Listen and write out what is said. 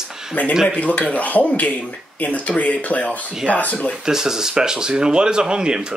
I mean, they might be looking at a home game in the 3A playoffs, possibly. This is a special season. What is a home game for